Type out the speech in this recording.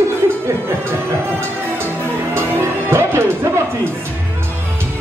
Ok, c'est parti.